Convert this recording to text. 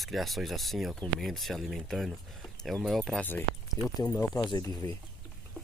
Criações assim, ó, comendo, se alimentando, é o maior prazer. Eu tenho o maior prazer de ver.